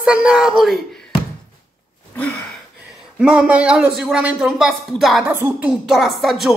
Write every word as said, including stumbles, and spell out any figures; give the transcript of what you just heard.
A Napoli! Mamma mia, allora sicuramente non va sputata su tutta la stagione.